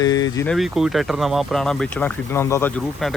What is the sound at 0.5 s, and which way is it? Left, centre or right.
Speech, centre.